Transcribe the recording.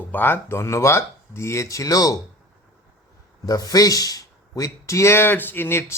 বা ধন্যবাদ দিয়েছিল। The fish with tears in its